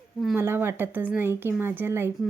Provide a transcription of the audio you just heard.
मला वाटतच नाही की माझ्या लाईफ.